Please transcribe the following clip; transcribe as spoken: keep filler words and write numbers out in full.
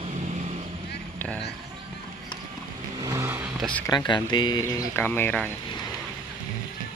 Udah. Kita sekarang ganti kamera ya.